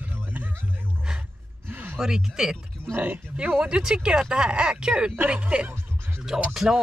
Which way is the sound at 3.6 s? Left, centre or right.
Right.